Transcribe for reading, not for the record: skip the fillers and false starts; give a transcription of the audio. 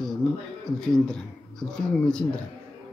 من 2000 درهم، 2200 درهم.